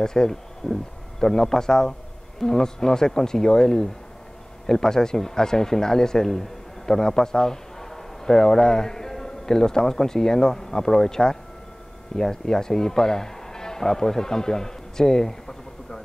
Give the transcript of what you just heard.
El torneo pasado no se consiguió el pase a semifinales el torneo pasado, pero ahora que lo estamos consiguiendo, aprovechar y a seguir para poder ser campeón. Sí.